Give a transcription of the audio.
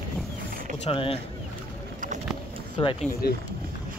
We'll turn it in. It's the right thing to do.